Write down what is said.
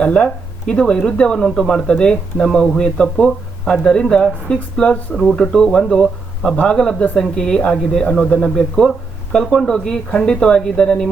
ಅಲ್ಲ, ಇದು ವೈರುಧ್ಯವನ್ನುಂಟು ಮಾಡ್ತದೆ. ನಮ್ಮ ಊಹೆ ತಪ್ಪು. ಆದ್ದರಿಂದ 6 ಪ್ಲಸ್ √2 ಒಂದು ಅಭಾಗಲಬ್ಧ ಸಂಖ್ಯೆಯೇ ಆಗಿದೆ ಅನ್ನೋದನ್ನು ಬೇಕು ಕಲ್ಕೊಂಡೋಗಿ. ಖಂಡಿತವಾಗಿ ಇದನ್ನು ನಿಮ್ಮ.